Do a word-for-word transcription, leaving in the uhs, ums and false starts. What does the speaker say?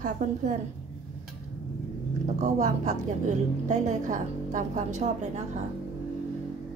ค่ะเพื่อนๆ แล้วก็วางผักอย่างอื่นได้เลยค่ะ ตามความชอบเลยนะคะ